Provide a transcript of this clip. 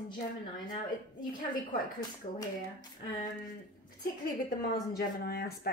Gemini. Now, you can be quite critical here, particularly with the Mars and Gemini aspect.